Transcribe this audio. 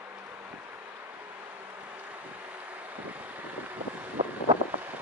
(no speech)